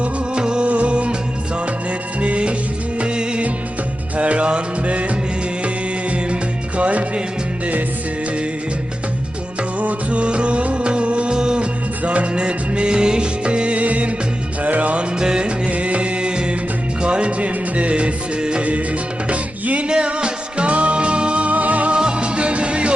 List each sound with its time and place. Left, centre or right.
0.0 s music: right
2.2 s music: right
6.7 s music: right
9.8 s music: right
12.0 s music: right
15.2 s music: centre
15.7 s music: right
19.9 s music: right
21.9 s music: right